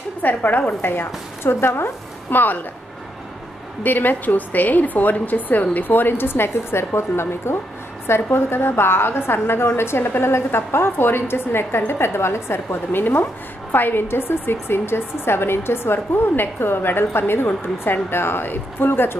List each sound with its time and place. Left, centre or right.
0.2 s a woman's voice: left
2.3 s a woman's voice: left
3.8 s a woman's voice: left